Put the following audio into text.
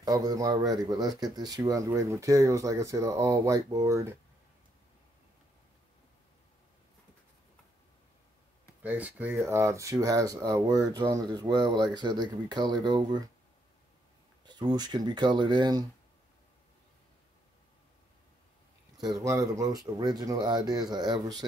Of them already, but let's get this shoe underway. The materials, like I said, are all whiteboard. Basically, the shoe has words on it as well. But like I said, they can be colored over. Swoosh can be colored in. It says one of the most original ideas I ever seen.